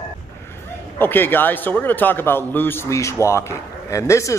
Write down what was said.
Okay guys, so we're going to talk about loose leash walking. And this is